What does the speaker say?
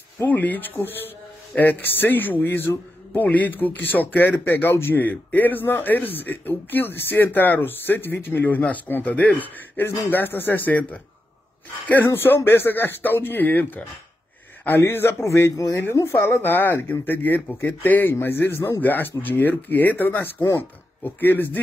Políticos sem juízo, político que só querem pegar o dinheiro. Eles não, o que se entraram 120 milhões nas contas deles, eles não gastam 60. Porque eles não são bestas a gastar o dinheiro, cara. Ali eles aproveitam, eles não falam nada, que não tem dinheiro, porque tem, mas eles não gastam o dinheiro que entra nas contas, porque eles